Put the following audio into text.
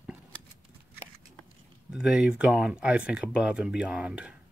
They've gone, I think, above and beyond.